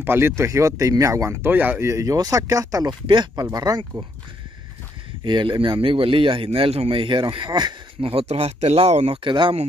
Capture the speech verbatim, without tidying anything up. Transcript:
Palito de jiote y me aguantó. Y, y yo saqué hasta los pies para el barranco. Y el, mi amigo Elías y Nelson me dijeron, ah, nosotros a este lado nos quedamos.